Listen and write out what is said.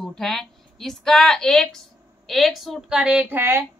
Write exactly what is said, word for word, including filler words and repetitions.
Suit है। इसका एक एक सूट का रेट है।